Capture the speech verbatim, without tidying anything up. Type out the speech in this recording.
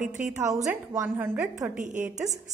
Three thousand one hundred thirty-eight is.